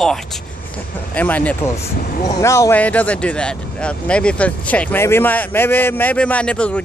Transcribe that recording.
And my nipples. No way, it doesn't do that. Maybe if a chick, maybe my nipples would.